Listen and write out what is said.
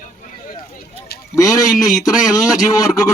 ಬೇರೆ ಇನ್ನು ಇತರ ಎಲ್ಲ ಜೀವವರ್ಗಗಳು.